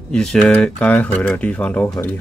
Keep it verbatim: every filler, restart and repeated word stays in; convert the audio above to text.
一些该合的地方都合一。